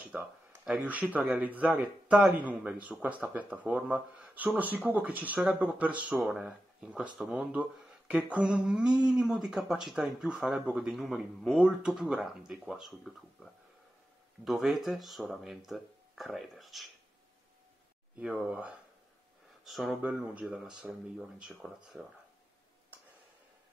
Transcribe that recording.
È riuscito a realizzare tali numeri su questa piattaforma, sono sicuro che ci sarebbero persone in questo mondo che con un minimo di capacità in più farebbero dei numeri molto più grandi qua su YouTube. Dovete solamente crederci. Io sono ben lungi dall'essere il migliore in circolazione.